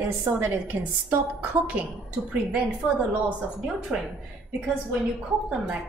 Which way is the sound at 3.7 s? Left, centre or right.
Centre.